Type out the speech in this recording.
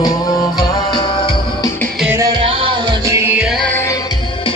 तेरा राज्य।